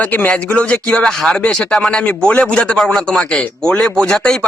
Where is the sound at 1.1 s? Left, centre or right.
Centre.